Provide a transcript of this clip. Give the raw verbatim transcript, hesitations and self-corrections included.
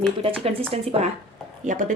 पिठाची कन्सिस्टन्सी पहा या पद्धतीने.